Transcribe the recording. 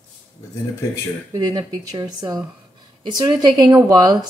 Within a picture. Within a picture. So it's really taking a while.